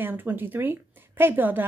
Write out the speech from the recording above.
Sam23, PayPal.